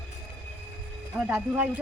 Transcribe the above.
আমার দাদু ভাই উঠে।